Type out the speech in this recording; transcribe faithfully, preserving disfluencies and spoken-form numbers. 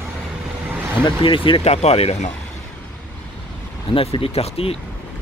هنا ال périphérique تاع باري لهنا، هنا في les quartiers.